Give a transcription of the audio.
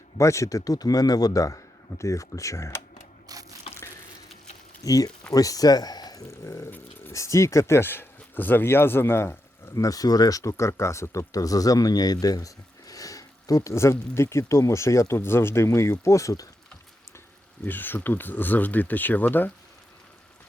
Бачите, тут в мене вода. От я її включаю. І ось ця стійка теж зав'язана на всю решту каркасу, тобто заземлення йде. Тут завдяки тому, що я тут завжди мию посуд, і що тут завжди тече вода.